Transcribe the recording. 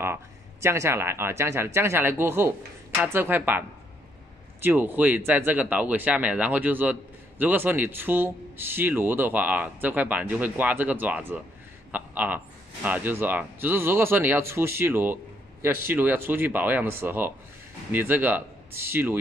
啊，降下来啊，降下来，降下来过后，它这块板就会在这个导轨下面，然后就是说，如果说你出吸炉的话啊，这块板就会刮这个爪子，就是说啊，就是如果说你要出吸炉，要吸炉要出去保养的时候，你这个吸炉。